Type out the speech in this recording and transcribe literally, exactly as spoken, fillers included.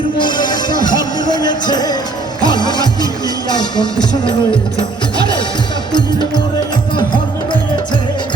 মোড়ে একটা হল রয়েছে, হল নাকি এয়ার কন্ডিশন রয়েছে। আরে তুলির মোড়ে একটা হল রয়েছে।